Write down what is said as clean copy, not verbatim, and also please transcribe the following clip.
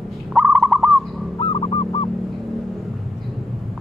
(no speech)